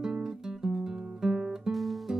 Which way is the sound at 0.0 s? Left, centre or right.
Centre.